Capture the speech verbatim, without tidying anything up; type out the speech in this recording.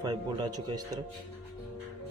Five volt आ चुका है इस तरफ।